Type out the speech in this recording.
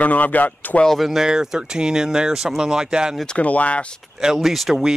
Don't know, I've got 12 in there, 13 in there, something like that, and it's gonna last at least a week.